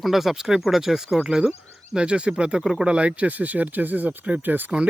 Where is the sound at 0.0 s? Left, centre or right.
Centre; by 4.7 s right.